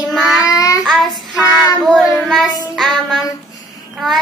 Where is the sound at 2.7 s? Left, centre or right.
Centre.